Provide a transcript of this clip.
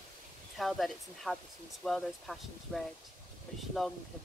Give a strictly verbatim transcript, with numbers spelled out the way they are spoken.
Tell that its inhabitants well those passions red, which long have.